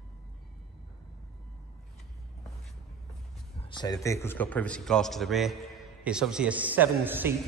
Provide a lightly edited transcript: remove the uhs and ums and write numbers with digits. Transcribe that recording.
So the vehicle's got privacy glass to the rear. It's obviously a 7-seat